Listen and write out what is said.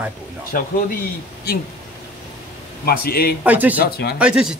盆哦。巧克力硬嘛是会。哎，这是。